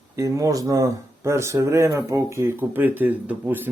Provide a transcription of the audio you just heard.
І можна перше время, поки купити, допустим,